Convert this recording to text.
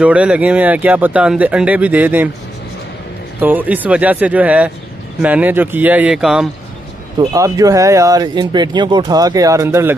जोड़े लगे हुए हैं, क्या पता अंडे भी दे दें। तो इस वजह से जो है मैंने जो किया है ये काम। तो अब जो है यार इन पेटियों को उठा के यार अंदर लगा।